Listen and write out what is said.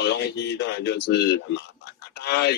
东西当然就是很麻烦啊，大家。